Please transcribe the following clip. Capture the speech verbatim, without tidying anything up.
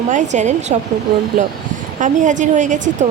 My channel Swapnopuron blog. আমি হাজির হয়ে গেছি।